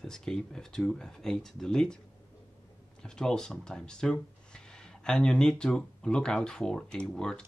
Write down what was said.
Escape, F2, F8, delete, F12 sometimes too. And you need to look out for a word